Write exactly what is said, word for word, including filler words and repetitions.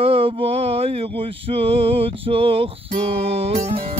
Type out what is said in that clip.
Baykuşu çoksun.